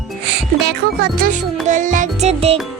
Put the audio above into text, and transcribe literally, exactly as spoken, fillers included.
দেখো কত সুন্দর লাগছে দেখতে।